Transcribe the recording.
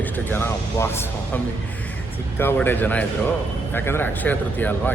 ಎಷ್ಟು ಜನ, ಅಬ್ಬಾ ಸ್ವಾಮಿ, ಸಿಕ್ಕಾಪಟ್ಟೆ ಜನ ಇದ್ದರು. ಯಾಕಂದರೆ ಅಕ್ಷಯ ತೃತೀಯ ಅಲ್ವಾ.